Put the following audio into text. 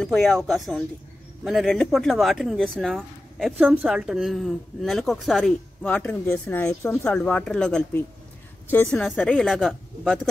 చనిపోయే అవకాశం ఉంది. మనం 2 పూట్ల వాటరింగ్ చేసిన, ఎప్సమ్ సాల్ట్ నెలకొకసారి వాటరింగ్ చేసిన, ఎప్సమ్ సాల్ట్ వాటర్లో కలిపి చేసినా సరే ఇలాగ బతక.